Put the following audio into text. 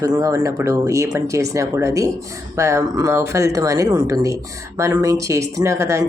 ఉన్నప్పుడు ఏ పని చేసినా కూడా అది ఫలితం అనేది ఉంటుంది. మనం మేము చేస్తున్నా కదా అని.